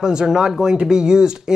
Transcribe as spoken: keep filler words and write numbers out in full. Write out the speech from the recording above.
Are not going to be used.